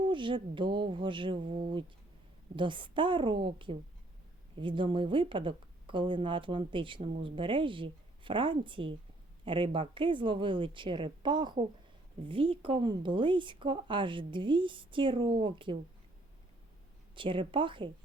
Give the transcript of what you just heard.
Дуже довго живуть, до 100 років. Відомий випадок, коли на Атлантичному узбережжі Франції рибаки зловили черепаху віком близько аж 200 років. Черепахи.